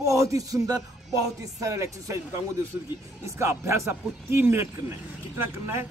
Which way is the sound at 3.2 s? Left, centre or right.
Right.